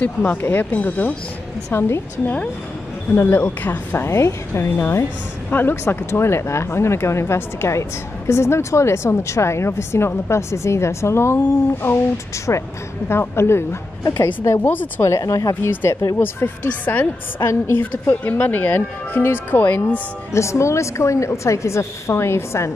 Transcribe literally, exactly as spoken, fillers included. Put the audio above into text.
Supermarket here, Pingo Doce. It's handy to know. And a little cafe, very nice. That looks like a toilet there. I'm gonna go and investigate, because there's no toilets on the train, obviously not on the buses either. It's a long old trip without a loo. Okay, so there was a toilet and I have used it, but it was fifty cents and you have to put your money in. You can use coins. The smallest coin it'll take is a five cent.